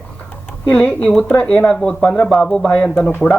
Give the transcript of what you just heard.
ಇಲ್ಲಿ ಈ ಉತ್ತರ ಏನಾಗ್ಬೋದಪ್ಪ ಅಂದ್ರೆ ಬಾಬುಭಾಯ್ ಅಂತಲೂ ಕೂಡ.